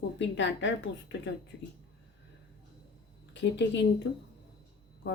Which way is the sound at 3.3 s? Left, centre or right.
Left.